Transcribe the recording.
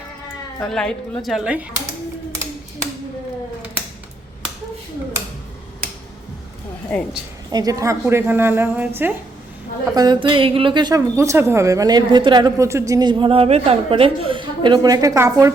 আর লাইটগুলো জ্বালাই। এই যে ঠাকুর এখানে আনা হয়েছে। আপাতত এইগুলোকে সব গোছাতে হবে, মানে এর ভেতরে আরো প্রচুর জিনিস ভরা হবে। তারপরে এর ওপরে একটা কাপড়।